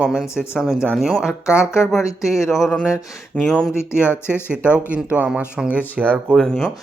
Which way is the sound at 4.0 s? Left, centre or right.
Left.